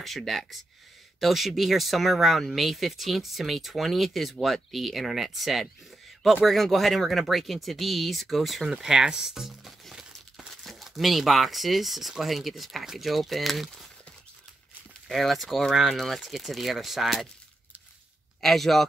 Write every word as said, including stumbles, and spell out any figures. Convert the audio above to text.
Extra decks. Those should be here somewhere around May fifteenth to May twentieth is what the internet said. But we're gonna go ahead and we're gonna break into these Ghosts from the Past mini boxes. Let's go ahead and get this package open. Here, let's go around and let's get to the other side. As you all